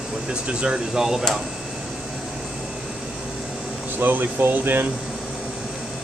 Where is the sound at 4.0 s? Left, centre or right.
Right.